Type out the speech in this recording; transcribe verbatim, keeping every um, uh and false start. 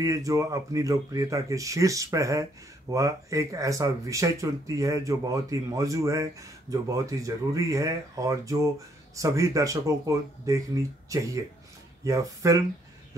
जो अपनी लोकप्रियता के शीर्ष पे है, वह एक ऐसा विषय चुनती है जो बहुत ही मौजू है, जो बहुत ही ज़रूरी है और जो सभी दर्शकों को देखनी चाहिए। यह फिल्म।